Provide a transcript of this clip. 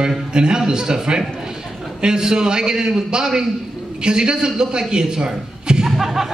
And handle this stuff, right? And so I get in with Bobby, because he doesn't look like he hits hard.